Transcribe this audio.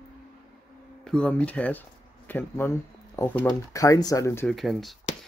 Pyramid Head kennt man, auch wenn man kein Silent Hill kennt.